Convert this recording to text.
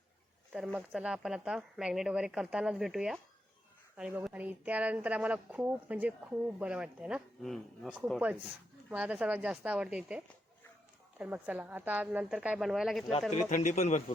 तर मग चला, आपण आता मॅग्नेट वगैरे करतानाच भेटूया आणि बघू. आणि इथे आल्यानंतर आम्हाला खूप म्हणजे खूप बरं वाटतंय ना? मस्त. खूपच. मला तर सर्वात जास्त आवडते इथे. तर मग चला, आता नंतर काय बनवायला घेतलं तर मग रात्री थंडी पण भरपूर.